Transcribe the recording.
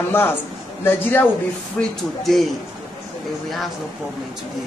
Announced Nigeria will be free today. But we have no problem today.